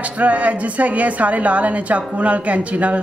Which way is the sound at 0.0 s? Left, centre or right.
Right.